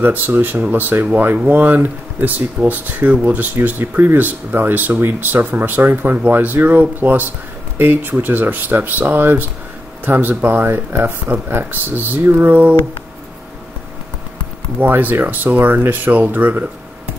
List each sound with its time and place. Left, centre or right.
0.0 s speech: right
6.1 s speech: right
14.8 s speech: right